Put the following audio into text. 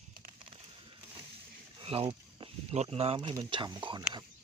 เรา รดน้ำให้มันฉ่ำก่อนนะครับ